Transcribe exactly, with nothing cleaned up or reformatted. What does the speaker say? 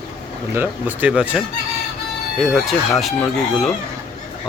বন্ধুরা, বুঝতেই পারছেন, এই হচ্ছে হাঁস মুরগিগুলো।